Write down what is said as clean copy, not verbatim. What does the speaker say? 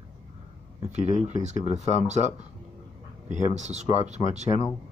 If you do, please give it a thumbs up. If you haven't subscribed to my channel,